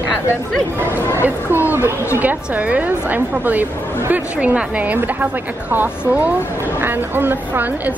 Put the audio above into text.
At them today. It's called Gigetto's. I'm probably butchering that name, but it has like a castle, and on the front it's